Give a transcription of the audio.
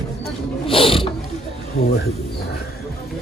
Waheguru.